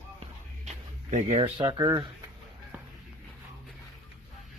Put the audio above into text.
Big air sucker.